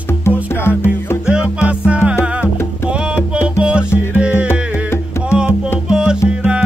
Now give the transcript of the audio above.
Nos caminhos onde eu passar, ó pombo girê, ó pombo girá.